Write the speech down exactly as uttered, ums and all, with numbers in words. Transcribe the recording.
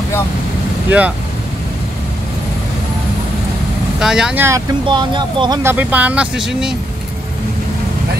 Ya. Kayaknya adem, banyak pohon tapi panas di sini.